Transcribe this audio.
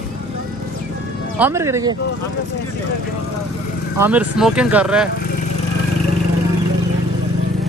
आमिर करेंगे, आमिर स्मोकिंग कर रहा है।